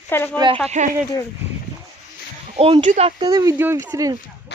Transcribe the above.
Telefonu taklit ediyorum. 10. Dakikada videoyu bitirelim.